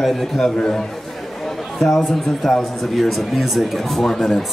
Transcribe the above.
To cover thousands and thousands of years of music in 4 minutes.